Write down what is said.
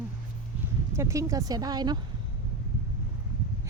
จะทิ้งก็เสียดายเนาะ